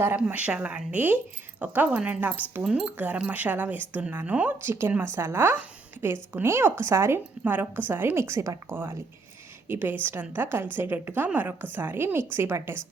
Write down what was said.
గరం మసాలా అండి, ఒక 1.5 స్పూన్ గరం మసాలా వేస్తున్నాను. చికెన్ మసాలా వేసుకుని మరొకసారి మిక్సీ పట్టుకోవాలి. ఈ పేస్ట్ అంతా కలిసేటట్టుగా మరొకసారి మిక్సీ పట్టేసుకోవాలి.